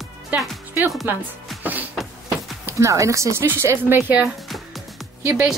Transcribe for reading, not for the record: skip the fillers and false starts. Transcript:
Daar, speelgoedmaand. Nou, enigszins Lucie is even een beetje hier bezig.